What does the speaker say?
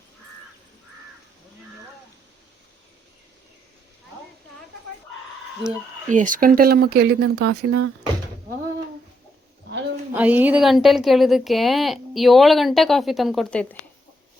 ಎಷ್ಟು ಗಂಟೆಲಮ್ಮ ಕೇಳಿದ್ದು ನಾನು ಕಾಫಿನ? 5 ಗಂಟೆಲಿ ಕೇಳಿದ್ದಕ್ಕೆ 7 ಗಂಟೆ ಕಾಫಿ ತಂದು ಕೊಡ್ತೈತೆ.